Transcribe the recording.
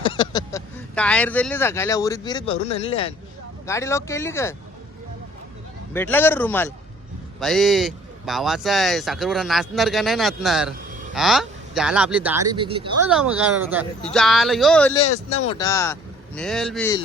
Tyre जळली सकाळी, उरीत बिरीत भरून आणले. गाडी लॉक केली का? भेटला का रे रुमाल? भाई भावाचा आहे साखरपुडा, नाचणार का नाही नाचणार? हा, ज्याला आपली दारी बिकली का हो मग होता तिच्या आला यो लेस ना मोठा नेल बिल.